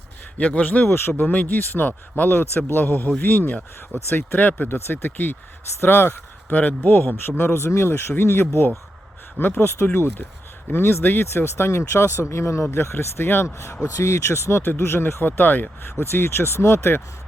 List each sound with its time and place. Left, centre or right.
0.3 s speech: left
0.9 s speech: left
1.3 s speech: left
6.5 s speech: left
13.8 s speech: left
16.0 s speech: left